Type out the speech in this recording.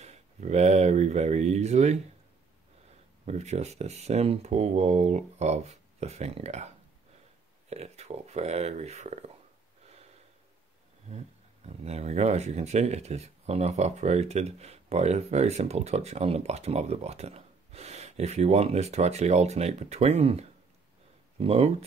Very, very easily with just a simple roll of the finger. It will vary through. And there we go. As you can see, it is on-off operated by a very simple touch on the bottom of the button. If you want this to actually alternate between the modes,